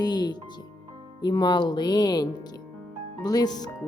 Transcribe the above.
І маленькі, блискучі.